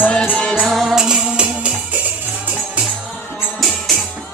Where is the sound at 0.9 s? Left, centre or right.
Centre.